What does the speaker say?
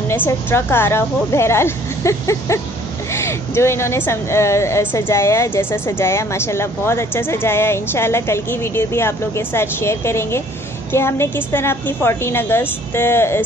सामने से ट्रक आ रहा हो। बहरहाल जो इन्होंने सजाया, जैसा सजाया माशाल्लाह बहुत अच्छा सजाया। इंशाअल्लाह कल की वीडियो भी आप लोगों के साथ शेयर करेंगे कि हमने किस तरह अपनी 14 अगस्त।